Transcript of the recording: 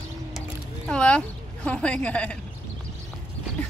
Hello? Oh my god.